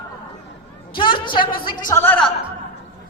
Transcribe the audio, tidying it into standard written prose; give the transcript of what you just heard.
Kürtçe müzik çalarak.